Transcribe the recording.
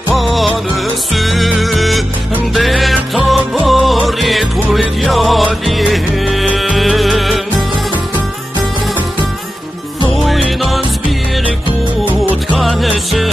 Pa në sy, nder të borrit kur djali hyn. Thujnë zbir ku t'kanë.